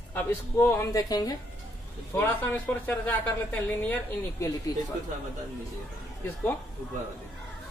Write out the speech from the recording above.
अब इसको हम देखेंगे, थोड़ा सा हम इस पर चर्चा कर लेते हैं लीनियर इनइक्वालिटी। इसको थोड़ा बता दीजिए। इसको ऊपर वाले।